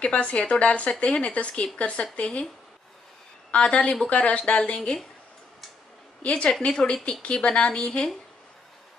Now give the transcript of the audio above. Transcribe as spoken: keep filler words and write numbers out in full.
आपके पास है तो डाल सकते हैं, नहीं तो स्किप कर सकते हैं। आधा नींबू का रस डाल देंगे। ये चटनी थोड़ी तीखी बनानी है।